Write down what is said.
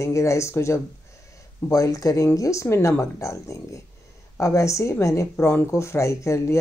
देंगे। राइस को जब बॉईल करेंगे उसमें नमक डाल देंगे। अब ऐसे ही मैंने प्रॉन को फ्राई कर लिया।